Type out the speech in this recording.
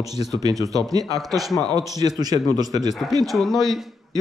35 stopni, a ktoś ma od 37 do 45, no i